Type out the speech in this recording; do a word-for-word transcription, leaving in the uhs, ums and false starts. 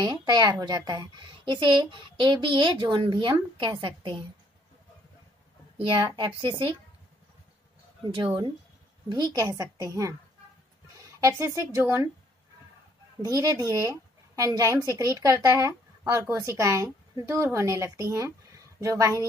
तैयार हो जाता है। इसे A B A zone भी हम कह सकते हैं या एब्सिसिक जोन भी कह सकते हैं। एब्सिसिक जोन धीरे धीरे एंजाइम सिक्रीट करता है और कोशिकाएं दूर होने लगती हैं। जो वाहिनी।